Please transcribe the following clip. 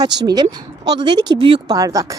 Kaç milim? O da dedi ki büyük bardak.